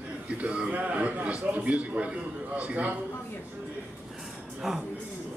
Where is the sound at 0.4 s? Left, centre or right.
Centre.